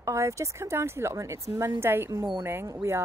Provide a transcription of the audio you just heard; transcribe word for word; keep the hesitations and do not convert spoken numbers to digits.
I've just come down to the allotment. It's Monday morning. We are